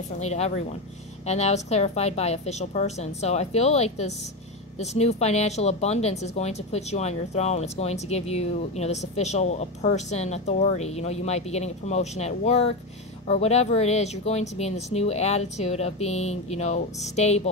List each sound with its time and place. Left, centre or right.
0.2 s speech: left